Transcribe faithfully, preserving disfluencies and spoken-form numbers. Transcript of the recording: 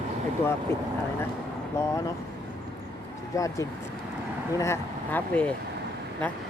ไอตัวปิดอะไรนะล้อเนาะ สุดยอดจริง นี่นะฮะ Halfway นะ